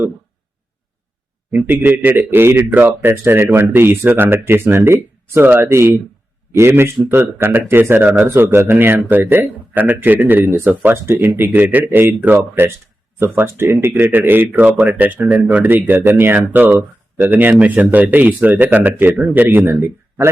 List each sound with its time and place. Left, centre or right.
1.5 s a man's voice: right